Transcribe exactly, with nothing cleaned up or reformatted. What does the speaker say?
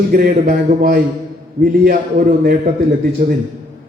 Grade ബാങ്കുമായി വലിയ ഒരു നേട്ടത്തിലെത്തിച്ചതിൽ.